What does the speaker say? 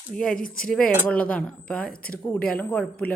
ഈ അരി ഇച്ചിരി വേവുള്ളതാണ്, അപ്പോൾ ഇച്ചിരി കൂടിയാലും കുഴപ്പമില്ല.